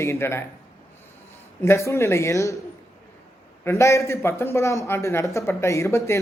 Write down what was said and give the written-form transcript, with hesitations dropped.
செய்கின்றன. இந்த சூழ்நிலையில் 2019ஆம் ஆண்டு நடத்தப்பட்ட 27.